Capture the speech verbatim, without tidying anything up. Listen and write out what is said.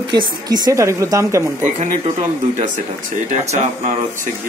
কি সেট আর এগুলোর দাম কেমন? এখানে টোটাল দুইটা সেট আছে। এটা একটা আপনার হচ্ছে।